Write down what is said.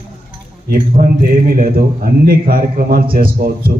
ఇబ్బంది ఏమీ లేదు, అన్ని కార్యక్రమాలు చేసుకోవచ్చు.